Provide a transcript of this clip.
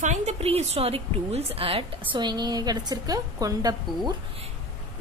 Find the prehistoric tools at, so எங்க கிடச்சிருக்கு? கொண்டப்பூர்.